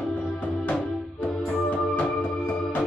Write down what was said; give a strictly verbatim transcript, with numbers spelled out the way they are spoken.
(no speech)